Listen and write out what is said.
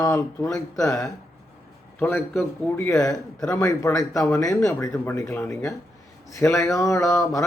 துளைக்கக்கூடிய திறமை படைத்தவனேன்னு அப்படி பண்ணிக்கலாம் நீங்கள். சிலையாளா.